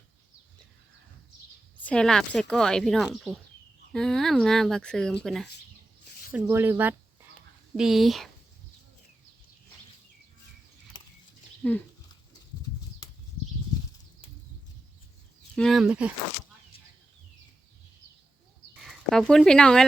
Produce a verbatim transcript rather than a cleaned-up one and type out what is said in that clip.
ใส่ลาบใส่ก้อยพี่น้องผู้ งามงามผักเสริมเพิ่นนะ เพิ่นบริวัต ดี อืม งามเลยค่ะ ขอบคุณพี่น้อง.